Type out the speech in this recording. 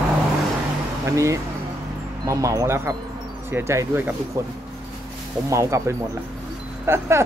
วันนี้ มาเหมาแล้วครับ เสียใจด้วยกับทุกคน ผมเหมากลับไปหมดแล้ว